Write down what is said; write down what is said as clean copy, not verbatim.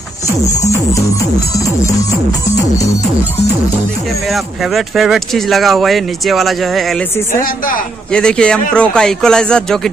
देखिए मेरा फेवरेट चीज लगा हुआ है, नीचे वाला जो है एलएसिस है। ये देखिए एम प्रो का इक्वलाइजर जो कि।